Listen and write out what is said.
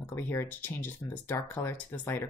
Look over here, it changes from this dark color to this lighter.